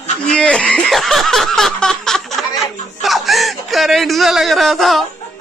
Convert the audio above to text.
ये करंट सा लग रहा था।